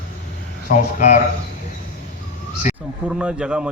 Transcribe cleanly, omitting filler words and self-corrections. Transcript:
संस्कार. संपूर्ण जगामध्ये.